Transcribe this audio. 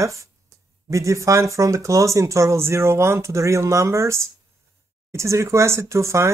F be defined from the closed interval 0, 1 to the real numbers. It is requested to find